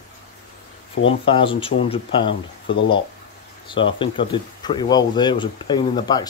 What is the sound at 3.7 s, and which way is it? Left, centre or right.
Speech, centre.